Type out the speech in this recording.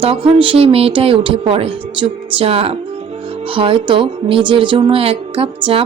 তখন সেই মেয়েটাই উঠে পড়ে চুপচাপ, হয়তো নিজের জন্য এক কাপ চা।